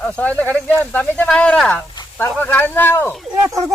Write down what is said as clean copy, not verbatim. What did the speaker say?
સો એટલે ઘડીક જાય ને તમે કેમ આયા રા? તડકો ગાડી ના આવો. એ તડકો.